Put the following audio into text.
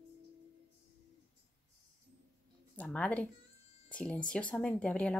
La madre silenciosamente abría la